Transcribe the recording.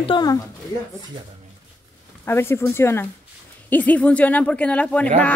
Toma. A ver si funcionan. Y si funcionan, ¿por qué no las ponen?